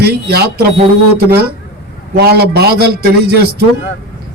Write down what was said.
యాత్ర పొడుగుతున్న వాళ్ళ బాధలు తెలియజేస్తూ.